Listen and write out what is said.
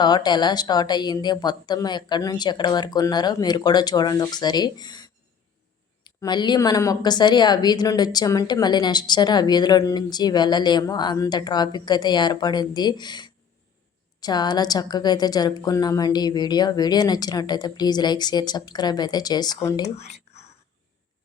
ఎలా స్టార్ట్ అయ్యింది, మొత్తం ఎక్కడి నుంచి ఎక్కడి వరకు ఉన్నారో మీరు కూడా చూడండి ఒకసారి. మళ్ళీ మనం ఒక్కసారి ఆ వీధి నుండి వచ్చామంటే మళ్ళీ నెక్స్ట్ సారి ఆ వీధిలో నుంచి వెళ్ళలేము, అంత ట్రాఫిక్ అయితే ఏర్పడింది. చాలా చక్కగా అయితే జరుపుకున్నామండి ఈ వీడియో. వీడియో నచ్చినట్టయితే please like, share, subscribe అయితే చేసుకోండి.